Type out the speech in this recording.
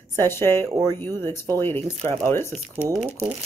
sachet or use exfoliating scrub. Oh, this is cool, cool.